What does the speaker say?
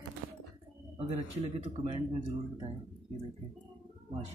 अगर अच्छी लगे तो कमेंट में ज़रूर बताएं। ये देखें।